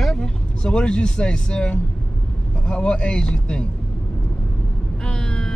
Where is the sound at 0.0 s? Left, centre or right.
Centre.